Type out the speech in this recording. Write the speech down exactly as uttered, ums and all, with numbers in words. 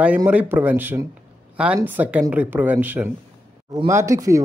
Primary prevention and secondary prevention. Rheumatic fever.